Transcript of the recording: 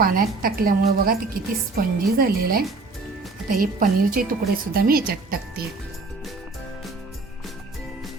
पाण्यात टाकल्यामुळं बघा ते किती स्पंजी झालेलं आहे. आता हे पनीरचे तुकडेसुद्धा मी याच्यात टाकते.